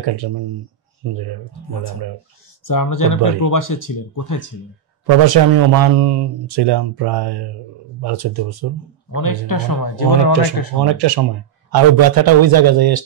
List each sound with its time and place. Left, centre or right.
0.0 s a man's voice: right
1.7 s speech: left
5.0 s a man's voice: right
9.1 s speech: left
10.8 s a man's voice: right